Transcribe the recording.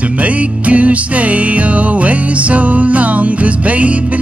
To make you stay away so long, 'cause baby.